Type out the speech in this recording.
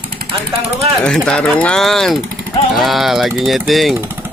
Antangrungan. Tarungan. Nah, lagi nyeting.